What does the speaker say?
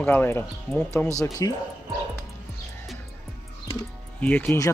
Galera, montamos aqui. E aqui a gente já